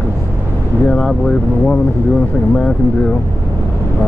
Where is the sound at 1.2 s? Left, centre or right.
Left.